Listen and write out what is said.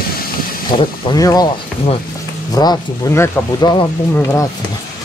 Pa rekao, pa nije vala, me vrati, neka budala bo me vratila.